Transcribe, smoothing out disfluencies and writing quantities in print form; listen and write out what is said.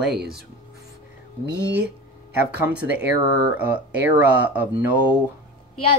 We have come to the era of no. Yeah.